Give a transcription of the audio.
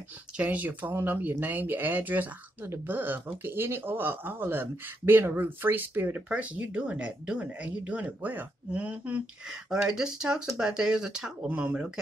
Change your phone number, your name, your address, all of the above. Okay, any or all of them. Being a free-spirited person, you're doing that, and you're doing it well. All right, this talks about there is a tower moment, okay?